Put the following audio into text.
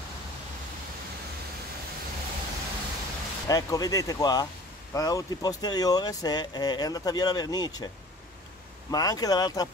Ecco, vedete qua, paraurti posteriore se è andata via la vernice, ma anche dall'altra